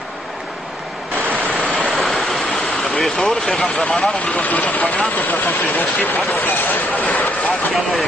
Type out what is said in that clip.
Dobry wieczór, sierżant Zamana, numer 1 Pania, przepraszam trzeźwości, proszę.